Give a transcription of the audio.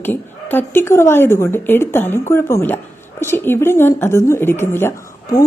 കട്ടിക്കുറവായതുകൊണ്ട് എടുത്താലും കുഴപ്പമില്ല. പക്ഷെ ഇവിടെ ഞാൻ അതൊന്നും എടുക്കുന്നില്ല.